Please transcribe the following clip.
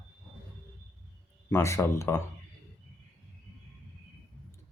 মাশাআল্লাহ।